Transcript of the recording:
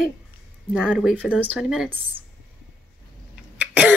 Now to wait for those 20 minutes.